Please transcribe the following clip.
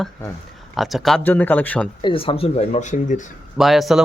হ্যাঁ। আচ্ছা, কার জন্য কালেকশন? এই যে শামসুল ভাই, নরসিংদীর। ভাই, আসসালামু।